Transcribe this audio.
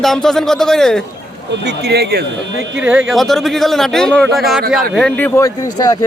দাম চাচ্ছেন কত করে? ও বিক্রি হয়ে গেছে। বিক্রি হয়ে গেছে। কত বিক্রি করলেন আটি? 15 টাকা আটি, আর ভেন্ডি 35 টাকা।